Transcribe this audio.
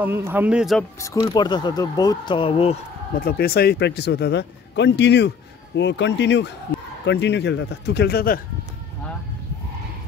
हम भी जब स्कूल पढ़ता था तो बहुत वो मतलब ऐसा ही प्रैक्टिस होता था, कंटिन्यू, वो कंटिन्यू कंटिन्यू खेलता था। तू खेलता था? हाँ।